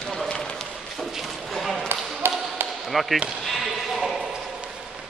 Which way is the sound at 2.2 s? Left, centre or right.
Right.